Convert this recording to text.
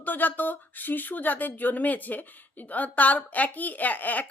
সদ্যজাত শিশু যাদের জন্মেছে তার একই।